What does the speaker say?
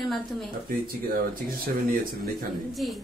মাধ্যমে। আপনি চিকিৎসা সেবা নিয়েছিলেন এখানে? জি।